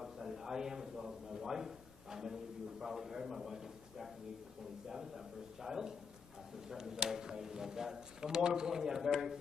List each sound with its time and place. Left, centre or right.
0.0 s a man's voice: centre